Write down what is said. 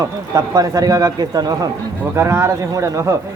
తప్పనిసరిగా కక్కిస్తాను. ఉగ్రనారసింహుడను.